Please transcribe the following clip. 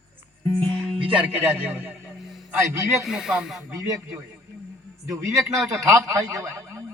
વિચાર કર્યા જેવો. આ વિવેકનું કામ છે, વિવેક જોઈએ. જો વિવેક ના હોય તો થાપ ખાઈ જવાય.